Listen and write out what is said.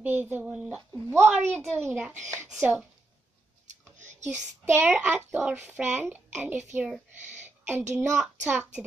Be the one that, what are you doing that? So you stare at your friend, and do not talk to them.